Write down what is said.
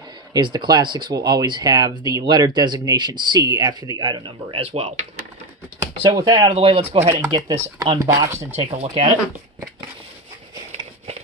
is the classics will always have the letter designation C after the item number as well. So with that out of the way, let's go ahead and get this unboxed and take a look at it.